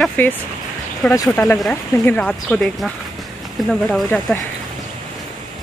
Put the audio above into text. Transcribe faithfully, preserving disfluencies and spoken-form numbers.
मेरा फेस थोड़ा छोटा लग रहा है, लेकिन रात को देखना कितना बड़ा हो जाता है।